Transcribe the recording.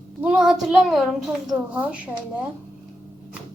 Bunu hatırlamıyorum. Tuz ruhu şöyle.